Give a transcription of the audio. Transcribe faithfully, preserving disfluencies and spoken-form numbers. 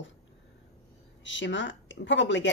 shimmer. Probably get